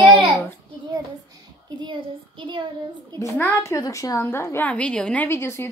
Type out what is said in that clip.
Olur. Gidiyoruz. Gidiyoruz. Gidiyoruz. Biz ne yapıyorduk şu anda? Yani video, ne videosu?